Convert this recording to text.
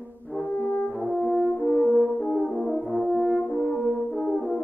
(no speech)